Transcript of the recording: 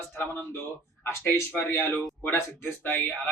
స్థలమునందు అష్టైశ్వర్యాలు కూడా సిద్ధిస్తాయి.